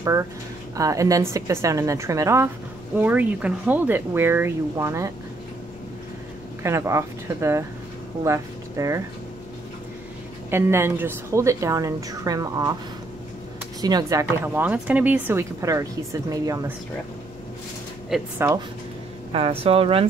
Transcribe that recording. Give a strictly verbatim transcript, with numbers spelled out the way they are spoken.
Uh, and then stick this down and then trim it off, or you can hold it where you want it, kind of off to the left there, and then just hold it down and trim off so you know exactly how long it's gonna be, so we can put our adhesive maybe on the strip itself. Uh, so I'll run